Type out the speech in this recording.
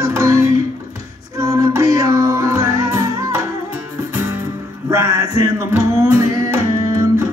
It's gonna be alright. Rise in the morning.